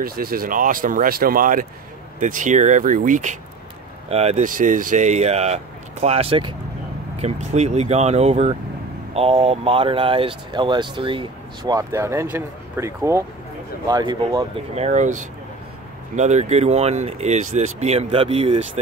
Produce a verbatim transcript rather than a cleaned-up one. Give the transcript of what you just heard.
This is an awesome resto mod that's here every week. Uh, this is a uh, classic, completely gone over, all modernized L S three swapped out engine. Pretty cool. A lot of people love the Camaros. Another good one is this B M W. This thing.